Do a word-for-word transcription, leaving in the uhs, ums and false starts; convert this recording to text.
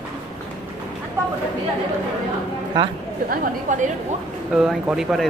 Anh qua một đường đi là đấy được rồi. Hả? Tưởng anh còn đi qua đấy được đúng không? Ừ, anh có đi qua đây.